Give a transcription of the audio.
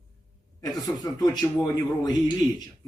Это, собственно, то, чего неврологи и лечат.